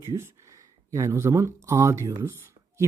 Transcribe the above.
Yani o zaman A diyoruz.